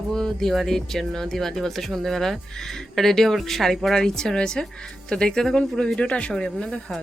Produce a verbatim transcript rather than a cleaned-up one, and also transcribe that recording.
দিওয়ালির জন্য, দিওয়ালি বলতে সন্ধ্যেবেলা রেডি হওয়ার, শাড়ি পরার ইচ্ছা রয়েছে। তো দেখতে থাকুন পুরো ভিডিওটা, আশা করি আপনাদের ভালো।